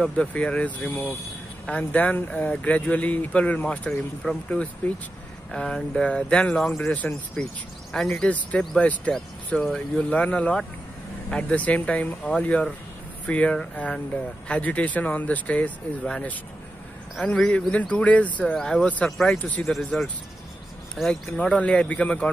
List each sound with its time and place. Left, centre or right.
0.0 s speech: centre
6.5 s speech: centre
6.8 s speech: left
7.9 s speech: centre
19.3 s speech: centre